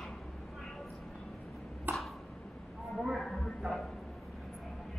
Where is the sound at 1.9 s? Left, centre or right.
Right.